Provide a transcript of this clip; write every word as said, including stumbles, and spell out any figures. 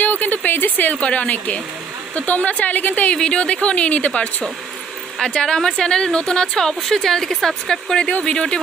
কিন্তু পেজে সেল করে অনেকে, তো তোমরা চাইলে কিন্তু এই ভিডিও দেখেও নিয়ে নিতে পারছো। আর যারা আমার চ্যানেলে নতুন আছো অবশ্যই চ্যানেলটিকে সাবস্ক্রাইব করে দিও, ভিডিওটি।